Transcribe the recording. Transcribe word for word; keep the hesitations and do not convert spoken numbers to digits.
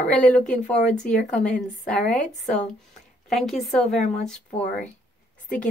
Really looking forward to your comments. All right, so thank you so very much for sticking.